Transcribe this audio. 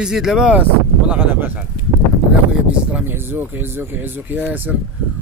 بيزيد لاباس؟ والله غير لاباس عليك. يا خويا بيزيد راهم يعزوك يعزوك يعزوك ياسر.